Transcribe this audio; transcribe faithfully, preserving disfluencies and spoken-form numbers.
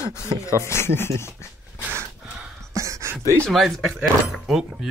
Deze meid is echt erg. Oh.